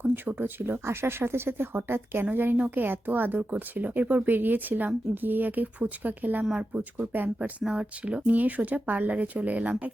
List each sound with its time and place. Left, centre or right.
0.0 s speech: right
7.0 s speech: right
7.6 s speech: centre
8.3 s speech: right